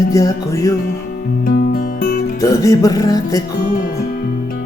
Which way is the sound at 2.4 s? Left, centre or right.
Centre.